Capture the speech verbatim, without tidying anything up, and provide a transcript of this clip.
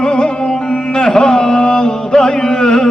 Ne haldayım?